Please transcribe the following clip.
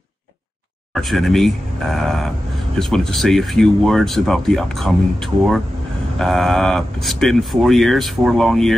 Arch Enemy. Just wanted to say a few words about the upcoming tour. It's been 4 years, 4 long years.